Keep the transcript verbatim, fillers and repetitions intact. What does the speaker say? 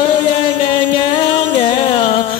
Yeah, yeah, yeah, yeah.